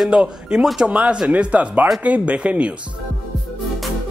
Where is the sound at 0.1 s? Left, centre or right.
Centre.